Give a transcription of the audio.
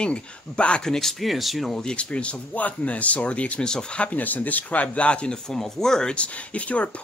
Back an experience, you know, the experience of whatness or the experience of happiness, and describe that in the form of words, if you're a